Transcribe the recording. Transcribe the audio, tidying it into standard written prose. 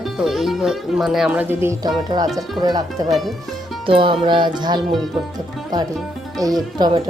তো এই মানে আমরা যদি এই টমেটোর আচার করে রাখতে পারি তো আমরা ঝালমুড়ি করতে পারি এই টমেটো।